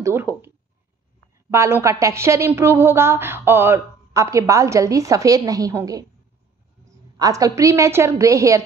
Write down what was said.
दूर होगी, बालों का टेक्सचर इंप्रूव होगा और आपके बाल जल्दी सफ़ेद नहीं होंगे। आजकल premature grey hair.